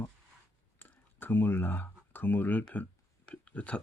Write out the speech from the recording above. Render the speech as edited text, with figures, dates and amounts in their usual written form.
그물라, 그물을.